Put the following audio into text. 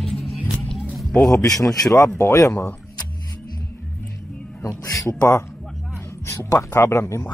Porra, o bicho não tirou a boia, mano. É um chupa cabra mesmo.